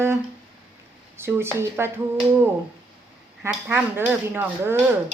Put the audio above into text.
อ ซูชิปลาทู หัดทำเด้อพี่น้องเด้อ